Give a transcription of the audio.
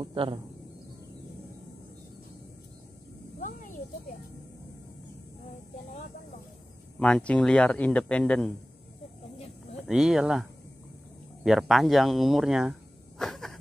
Muter. Bang, YouTube ya? Channel apa, Bang? Mancing liar independen. Iyalah. Biar panjang umurnya.